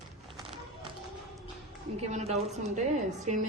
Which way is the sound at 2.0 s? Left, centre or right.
Right.